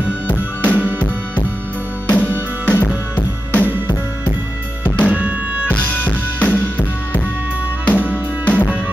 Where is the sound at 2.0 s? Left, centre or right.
Left.